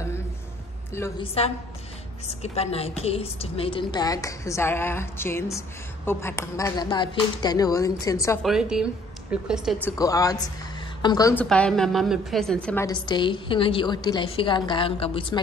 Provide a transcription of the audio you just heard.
Lovisa, Skipper Nike, Steve Madden bag, Zara jeans, ophaqa ngibaza baphi, Daniel Wellington. So I've already requested to go out. I'm going to buy my mom a present for Mother's Day. Engangi-order ifikanga ngabuthi.